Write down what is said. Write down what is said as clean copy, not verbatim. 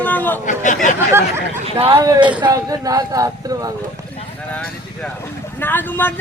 நாங்க வெட்டாங்க, நாக்கு அத்துருவாங்க. நாக்கு மட்டும்.